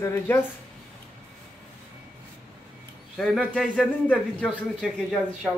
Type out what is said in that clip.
Vereceğiz. Şeyma teyzemin de videosunu çekeceğiz inşallah.